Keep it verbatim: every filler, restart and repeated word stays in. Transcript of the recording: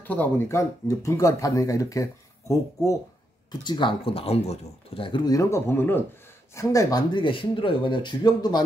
토다 보니까 이제 분가를 받으니까 이렇게 곱고 붙지가 않고 나온 거죠, 도자기. 그리고 이런 거 보면은 상당히 만들기가 힘들어요. 왜냐면 주병도 만.